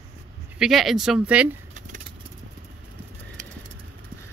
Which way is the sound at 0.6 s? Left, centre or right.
Centre.